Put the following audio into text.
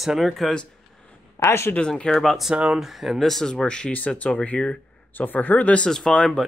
Center because Ashley doesn't care about sound, and this is where she sits over here. So for her, this is fine, but